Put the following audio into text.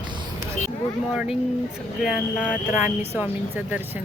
Good morning सगळ्यांना. तर आम्ही स्वामींचं दर्शन.